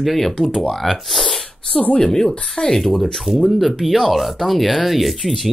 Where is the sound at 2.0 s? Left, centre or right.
Centre.